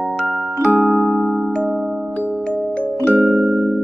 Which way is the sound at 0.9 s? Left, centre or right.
Centre.